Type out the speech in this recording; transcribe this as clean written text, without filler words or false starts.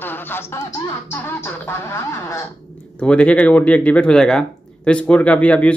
तो वो देखिएगा कि वो डीएक्टिवेट हो जाएगा। तो इस कोड का भी आप यूज़।